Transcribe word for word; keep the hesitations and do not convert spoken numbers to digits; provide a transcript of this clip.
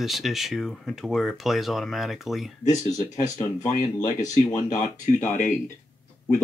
This issue to where it plays automatically. This is a test on Vyond Legacy one point two point eight. With